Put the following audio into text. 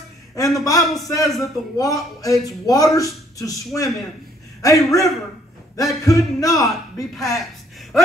And the Bible says that it's waters to swim in, a river that could not be passed.